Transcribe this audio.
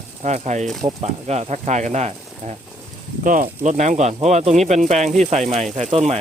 ถ้าใครพบปะก็ทักทายกันได้นะฮะ ก็รดน้ำก่อนเพราะว่าตรงนี้เป็นแปลงที่ใส่ใหม่ใส่ต้นใหม่